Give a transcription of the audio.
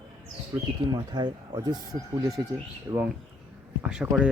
প্রতিটি মাথায় অজস্র ফুল এসেছে এবং আশা করা।